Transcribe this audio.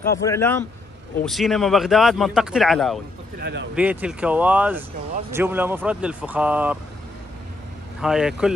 والإعلام وسينما بغداد، منطقة العلاوي. بيت الكواز، جملة مفرد للفخار. هاي كل.